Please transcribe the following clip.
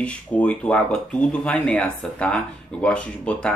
Biscoito, água, tudo vai nessa, tá? Eu gosto de botar